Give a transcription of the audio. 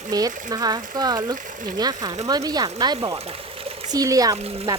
เมตรนะคะ ก็ลึกอย่างเงี้ยค่ะน้ำอ้อยไม่อยากได้บ่อแบบสี่เหลี่ยมแบบ